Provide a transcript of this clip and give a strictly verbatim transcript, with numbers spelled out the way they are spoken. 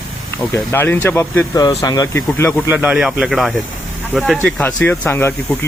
Okay, डाळींच्या बाबतीत अ, सांगा की कुठल्या कुठल्या डाळी आपल्याकडे आहेत किंवा त्याची खासियत सांगा की कुठली.